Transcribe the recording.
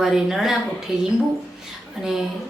નરણા કોઠે લીંબુ અને.